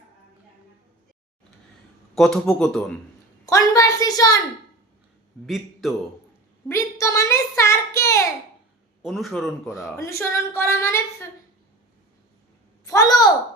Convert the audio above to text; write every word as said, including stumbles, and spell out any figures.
কথোপকথন। কনভারসেশন। বৃত্ত। বৃত্ত মানে সার্কেল। অনুসরণ করা। অনুসরণ করা মানে ফলো।